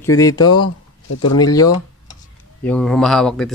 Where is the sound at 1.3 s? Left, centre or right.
Centre.